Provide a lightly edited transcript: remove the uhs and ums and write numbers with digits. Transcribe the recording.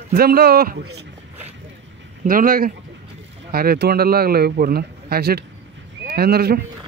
जमलो, जमलं का? अरे तोंडाला लागलं पूर्ण ॲसिड आहे नरेश.